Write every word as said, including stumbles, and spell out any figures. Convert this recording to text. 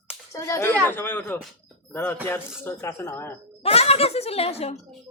চলে যাও। এই ওঠো, সবাই ওঠো। দাঁড়াও, চেয়ার কাছে নাও। হ্যাঁ। আমার কাছে চলে আসো।